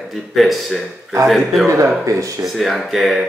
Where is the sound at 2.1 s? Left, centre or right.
Right.